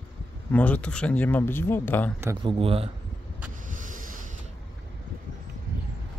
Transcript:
Może tu wszędzie ma być woda, tak w ogóle.